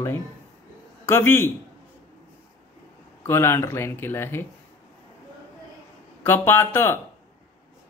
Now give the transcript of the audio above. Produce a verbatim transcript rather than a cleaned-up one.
Line. कवी, कला underline केलं आहे. कपात.